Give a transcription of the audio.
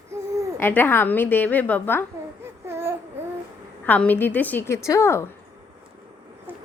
একটা হাম্মি দেবে বাবা? হাম্মি দিতে শিখেছো?